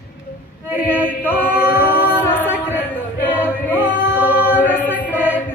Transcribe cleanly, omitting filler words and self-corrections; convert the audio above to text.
Retore secreto, retore secreto.